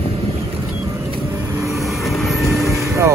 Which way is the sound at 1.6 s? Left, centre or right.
Centre.